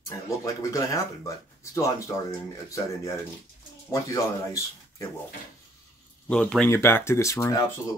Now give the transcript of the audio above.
And it looked like it was going to happen, but it still hadn't started and it set in yet. And once he's on the ice, it will. Will it bring you back to this room? Absolutely.